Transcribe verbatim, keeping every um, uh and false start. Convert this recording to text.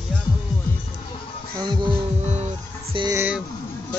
अंगूर, सेब।